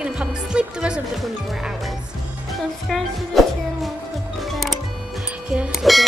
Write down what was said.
Gonna probably sleep the rest of the 24 hours. Subscribe to the channel and click the bell. I guess.